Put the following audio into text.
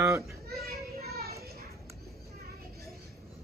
Out.